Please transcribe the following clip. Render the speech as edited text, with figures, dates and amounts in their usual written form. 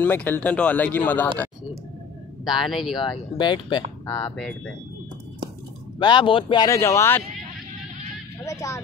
में खेलते हैं तो अलग ही मज़ा आता है। दाने लिखा गया बैट पे। हाँ बैट पे। वह बहुत प्यारे जवान।